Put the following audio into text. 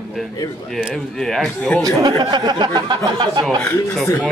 Then everybody. Yeah, it was, yeah, actually all of us. So.